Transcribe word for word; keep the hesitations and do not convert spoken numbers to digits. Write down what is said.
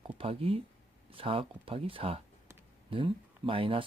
곱하기 사 곱하기 사는 마이너스.